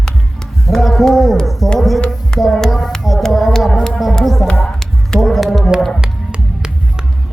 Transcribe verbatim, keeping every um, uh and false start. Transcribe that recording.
พระครูโสภิตเจ้าวัดเจ้าอาวาสวัดบ้านพุทธะทรงกับประกวด